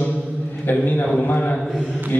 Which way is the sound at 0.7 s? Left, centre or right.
Left.